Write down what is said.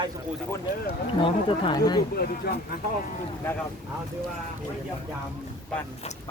สุขุสุคนเด้อ น้องเขาจะถ่ายให้ ยูทูบเบอร์ทุกช่องเอานะครับเอาถือว่ามาเยี่ยมยามบ้าน